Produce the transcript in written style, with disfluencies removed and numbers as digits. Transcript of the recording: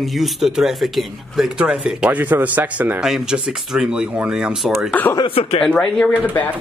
Used to trafficking, like traffic. Why'd you throw the sex in there? I am just extremely horny, I'm sorry. Oh, that's okay. And right here we have the bathroom.